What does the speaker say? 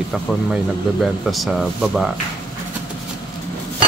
Kita ko may nagbebenta sa baba.